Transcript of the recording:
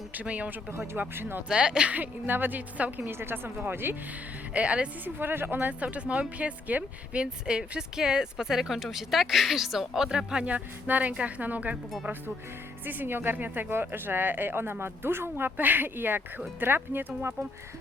Uczymy ją, żeby chodziła przy nodze i nawet jej to całkiem nieźle czasem wychodzi. Ale Sisi uważa, że ona jest cały czas małym pieskiem, więc wszystkie spacery kończą się tak, że są odrapania na rękach, na nogach, bo po prostu Sisi nie ogarnia tego, że ona ma dużą łapę i jak drapnie tą łapą,